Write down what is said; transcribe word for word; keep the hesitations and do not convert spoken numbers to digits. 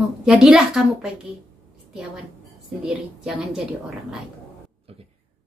Jadilah kamu Pegi Setiawan sendiri, jangan jadi orang lain. Oke.